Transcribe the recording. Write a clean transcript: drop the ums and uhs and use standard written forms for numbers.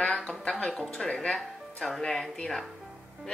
咁等佢焗出嚟呢，就靚啲啦。